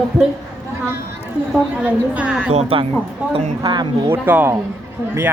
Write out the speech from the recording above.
พฤกษ์นะคะคือต้นอะไรไม่ทราบ ส่วนฝั่งตรงข้ามบูธก็ มี